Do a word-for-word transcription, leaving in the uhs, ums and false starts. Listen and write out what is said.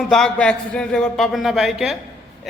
দাগ বা accident record পাবেন না বাইকে।